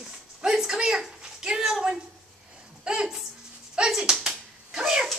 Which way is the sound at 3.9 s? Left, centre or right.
Centre.